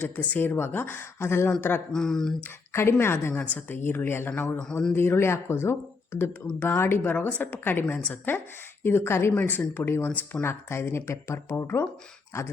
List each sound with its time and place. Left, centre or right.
0.0 s speech: left
1.9 s speech: centre
2.7 s speech: left
3.3 s speech: left
4.5 s speech: centre
4.9 s speech: left
9.3 s speech: left
10.1 s speech: centre
10.4 s speech: left